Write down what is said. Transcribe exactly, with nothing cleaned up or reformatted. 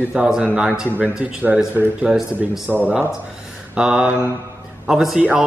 two thousand nineteen vintage that is very close to being sold out. Um, obviously, our